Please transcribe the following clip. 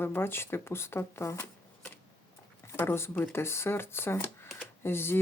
Бачите, пустота. Розбите серце.